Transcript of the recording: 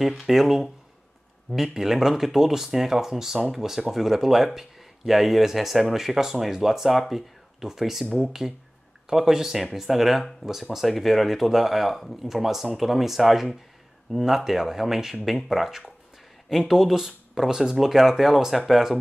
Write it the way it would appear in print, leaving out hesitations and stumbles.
Pelo bip. Lembrando que todos têm aquela função que você configura pelo app e aí eles recebem notificações do WhatsApp, do Facebook, aquela coisa de sempre. Instagram, você consegue ver ali toda a informação, toda a mensagem na tela. Realmente bem prático. Em todos, para você desbloquear a tela, você aperta o